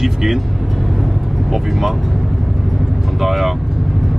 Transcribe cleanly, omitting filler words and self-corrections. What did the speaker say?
Schief gehen. Hoffe ich mal. Von daher.